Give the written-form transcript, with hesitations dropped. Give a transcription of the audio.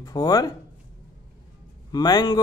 For mango.